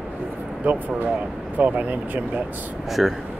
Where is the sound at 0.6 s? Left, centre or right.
Right.